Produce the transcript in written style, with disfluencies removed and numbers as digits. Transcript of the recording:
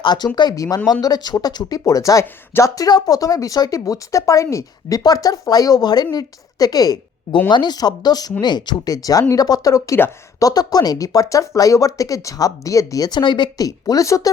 আচমকাই বিমানবন্দরে ছোটাছুটি পড়ে যায়। যাত্রীরাও প্রথমে বিষয়টি বুঝতে পারেননি। ডিপার্চার ফ্লাইওভারের নিচ থেকে গোঙানির শব্দ শুনে ছুটে যান নিরাপত্তারক্ষীরা। ততক্ষণে ডিপার্চার ফ্লাইওভার থেকে ঝাঁপ দিয়ে দিয়েছেন ওই ব্যক্তি। পুলিশ সূত্রে।